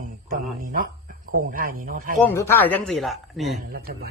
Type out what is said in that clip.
ต้องนี่เนาะโค้งท้ายนี่เนาะไทย โค้งสุดท้ายจังสี่ล่ะนี่ รัฐบาล